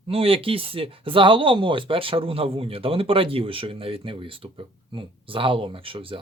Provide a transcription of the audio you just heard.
Ну, якісь загалом ось перша руна Вуньо. Да вони пораділи, що він навіть не виступив. Ну, загалом, якщо взяти.